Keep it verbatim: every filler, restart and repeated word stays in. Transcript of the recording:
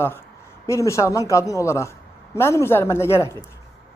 Bir müsəlman qadın olaraq mənim üzərimə nə gərəklidir?